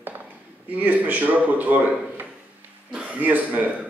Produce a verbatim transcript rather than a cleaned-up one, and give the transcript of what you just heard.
И ние сме широко отворени. Ние сме.